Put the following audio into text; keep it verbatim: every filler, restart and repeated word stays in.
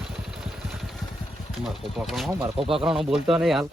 મારકો પકડો, મારકો પકડો, બોલતો નહીં હાલ.